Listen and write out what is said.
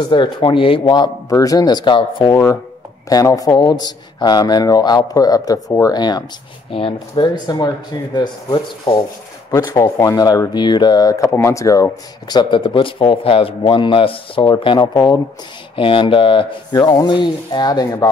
Is their 28 watt version. It's got 4 panel folds, and it'll output up to 4 amps. And it's very similar to this BlitzWolf one that I reviewed a couple months ago, except that the BlitzWolf has one less solar panel fold, and you're only adding about